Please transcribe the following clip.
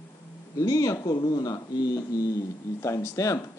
Linha, coluna e timestamp.